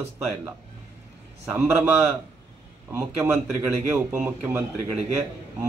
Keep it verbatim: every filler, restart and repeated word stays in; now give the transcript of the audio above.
ಇಲ್ಲ. ಸಂಭ್ರಮ ಮುಖ್ಯಮಂತ್ರಿಗಳಿಗೆ, ಉಪಮುಖ್ಯಮಂತ್ರಿಗಳಿಗೆ.